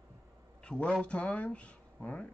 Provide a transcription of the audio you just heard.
12 times. All right.